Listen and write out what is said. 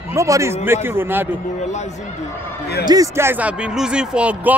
Nobody is making Ronaldo. Demoralizing the These guys have been losing for God.